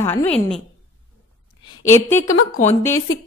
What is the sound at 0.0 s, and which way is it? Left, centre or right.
Speech, centre.